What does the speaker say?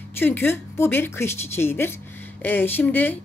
Çünkü bu bir kış çiçeğidir. Şimdi.